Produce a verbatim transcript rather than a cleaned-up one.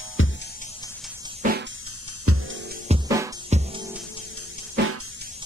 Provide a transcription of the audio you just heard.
(no speech)